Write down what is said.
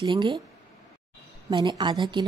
लेंगे। मैंने आधा किलो।